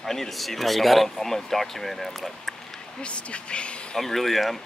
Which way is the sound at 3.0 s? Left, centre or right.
Left.